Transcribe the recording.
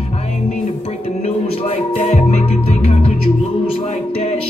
I ain't mean to break the news like that. Make you think, how could you lose like that?